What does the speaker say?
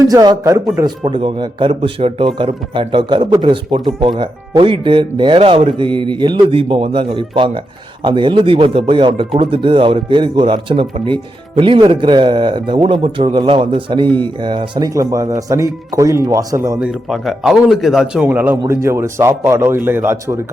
முடிஞ்சா கருப்பு ட்ரெஸ் போட்டுக்கோங்க. கருப்பு ஷர்ட்டோ கருப்பு பேண்ட்டோ கருப்பு ட்ரெஸ் போட்டு போங்க. போயிட்டு நேராக அவருக்கு எள்ளு தீபம் வந்து அங்கே விற்பாங்க. அந்த எள்ளு தீபத்தை போய் அவர்கிட்ட கொடுத்துட்டு அவர் பேருக்கு ஒரு அர்ச்சனை பண்ணி வெளியில் இருக்கிற இந்த ஊனமுற்றவர்கள்லாம் வந்து சனிக்கிழமை அந்த சனி கோயில் வாசலில் வந்து இருப்பாங்க. அவங்களுக்கு ஏதாச்சும் உங்களால் முடிஞ்ச ஒரு சாப்பாடோ இல்லை ஏதாச்சும் ஒரு